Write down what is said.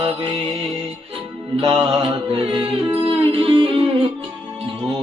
लागले.